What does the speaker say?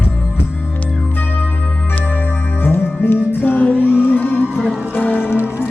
หากมีใคร คนนั้น